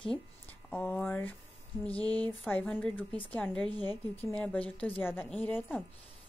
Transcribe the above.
थी और ये 500 रुपीज़ के अंडर ही है, क्योंकि मेरा बजट तो ज़्यादा नहीं रहता।